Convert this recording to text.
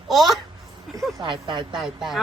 โอ๊ย ตาย ตาย ตาย ตาย